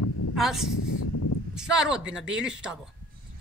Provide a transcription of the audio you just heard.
A sva rodbina bili su tamo.